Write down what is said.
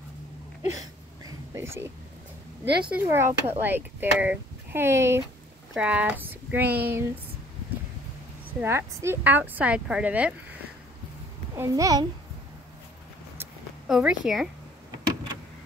Lucy. This is where I'll put like their hay, grass, grains. So that's the outside part of it. And then over here,